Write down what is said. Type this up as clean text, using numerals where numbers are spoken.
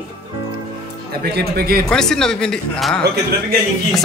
Ya pekee tu pekee. Kwani sisi tuna vipindi? Ah. Okay, tunapiga nyingine.